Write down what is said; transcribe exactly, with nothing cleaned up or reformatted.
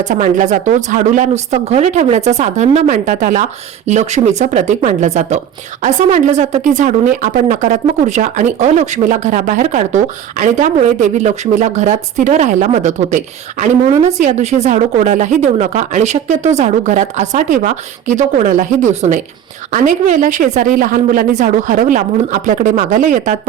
मानला जातो. झाडूला नुसतं घर ठेवण्याचं साधन न मानता त्याला लक्ष्मीचं प्रतीक मानलं जातं. असं मानलं जातं की झाडूने आपण नकारात्मक ऊर्जा आणि अलक्ष्मीला घराबाहेर काढतो आणि त्यामुळे देवी लक्ष्मीला घरात स्थिर राहायला मदत होते. आणि म्हणूनच या दिवशी झाडू कोणालाही देऊ नका आणि शक्यतो झाडू घरात असा ठेवा की तो कोणालाही दिसू नये. अनेक वेळेला शेजारी लहान मुलांनी झाडू हरवला म्हणून आपल्याकडे मागायला येतात.